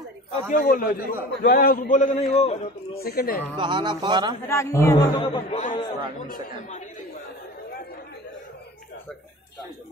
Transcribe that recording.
क्यों बोल रहे हो जी? जो आया है उसको बोलेगा नहीं वो। सेकंड है। रागिनी। रागिनी सेकंड।